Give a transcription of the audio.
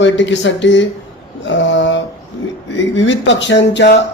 बैठकीसाठी विविध पक्षांच्या.